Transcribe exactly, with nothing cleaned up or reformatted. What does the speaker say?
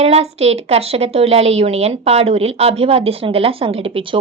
Kerala state കർഷക തൊഴിലാളി union പാടൂരിൽ അഭിവാദ്യ ശൃംഖല സംഘടിപ്പിച്ചു.